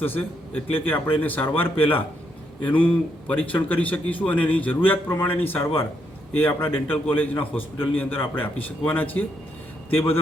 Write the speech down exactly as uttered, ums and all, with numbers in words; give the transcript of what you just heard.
થશે, એટલે કે આપણે એને સારવાર પહેલાં એનું પરીક્ષણ કરી શકીશું અને એની જરૂરિયાત પ્રમાણેની સારવાર એ આપણા ડેન્ટલ કોલેજના હોસ્પિટલની અંદર આપણે આપી શકવાના છીએ. તે બદલ.